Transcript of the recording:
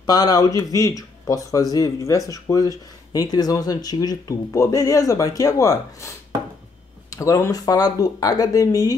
Para áudio e vídeo. Posso fazer diversas coisas em televisões antigas de tubo. Pô, beleza, mas e agora? Agora vamos falar do HDMI.